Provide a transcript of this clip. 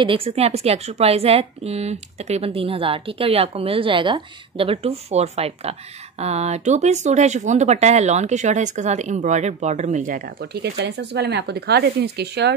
देख सकते हैं आप, इसकी एक्चुअल प्राइस है तकरीबन 3000, ठीक है। ये आपको मिल जाएगा 2245 का। 2 पीस सूट है, शिफॉन दुपट्टा है, लॉन की शर्ट है, इसके साथ एम्ब्रॉयडर्ड बॉर्डर मिल जाएगा आपको, ठीक है। चलें सबसे पहले मैं आपको दिखा देती हूँ इसकी शर्ट।